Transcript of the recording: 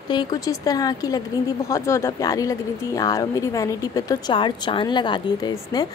तो ये कुछ इस तरह की लग रही थी, बहुत ज़्यादा प्यारी लग रही थी यार। और मेरी वैनिटी पे तो चार चांद लगा दिए थे इसने।